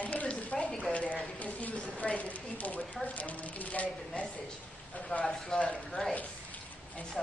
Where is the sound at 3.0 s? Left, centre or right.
Left.